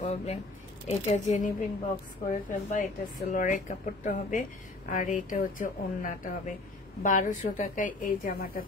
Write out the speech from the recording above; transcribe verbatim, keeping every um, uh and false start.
Problem. এটা জেনিবিন box করে ফেলবা। এটা সেলোয়ারের কাপড়টা হবে আর এটা হচ্ছে ওড়নাটা হবে। বারোশো টাকায় এই জামাটা।